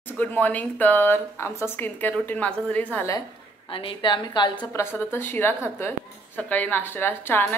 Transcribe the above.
Good morning. तर आमचा skin care routine माझा तरी झाला आहे आणि ते आम्ही कालचा प्रसादाचा शिरा खातोय सकाळी नाश्त्याला. चहा नाही.